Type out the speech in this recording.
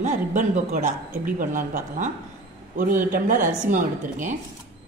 நம்ம ரிப்பன் பக்கோடா எப்படி பண்ணலான்னு பார்க்கலாம். ஒரு டம்ளர் அரிசி மாவு எடுத்திருக்கேன்.